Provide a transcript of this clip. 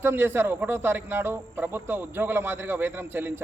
చేశారు. 1వ తారీఖు నాడు ప్రభుత్వ ఉద్యోగుల మాదిరిగా వేతనం చెల్లించారు.